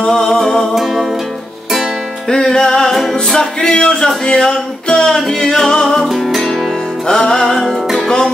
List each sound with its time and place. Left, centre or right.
0.1 s music: centre
2.2 s music: centre
6.0 s music: centre
7.1 s music: centre
7.5 s music: centre